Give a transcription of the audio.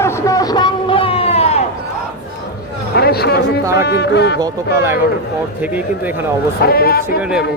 দর্শক, তারা কিন্তু গতকাল 11টার পর থেকেই কিন্তু এখানে অবস্থান করছিলেন এবং